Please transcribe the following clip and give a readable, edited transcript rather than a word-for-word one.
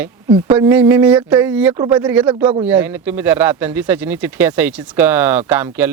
पण मी मी मी एक तर एक रुपया तरी घेतला का तुझ्याकडून यार? नाही नाही, तुम्ही जर रात दिसाची नीचे ठेसायचीच काम केलं.